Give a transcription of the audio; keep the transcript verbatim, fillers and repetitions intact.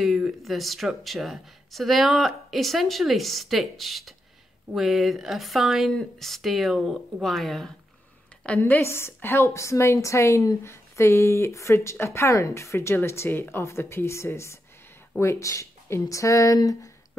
The structure. So they are essentially stitched with a fine steel wire, and this helps maintain the frig- apparent fragility of the pieces, which in turn